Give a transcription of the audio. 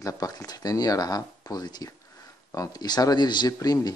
La partie التحتانيه راها positive. Donc الإشارة ديال g prime اللي.